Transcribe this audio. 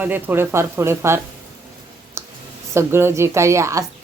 मध्ये थोडेफार थोडेफार सगळं जे काही.